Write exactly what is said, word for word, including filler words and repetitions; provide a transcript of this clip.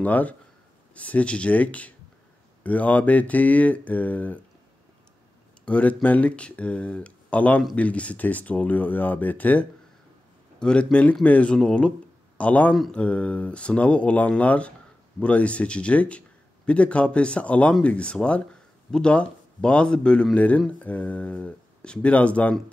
Seçecek. Ö A B T'yi e, öğretmenlik e, alan bilgisi testi oluyor Ö A B T. Öğretmenlik mezunu olup alan e, sınavı olanlar burayı seçecek. Bir de K P S S alan bilgisi var. Bu da bazı bölümlerin, e, şimdi birazdan